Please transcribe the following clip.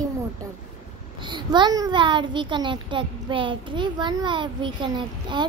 Motor. One wire we connect at battery, one wire we connect at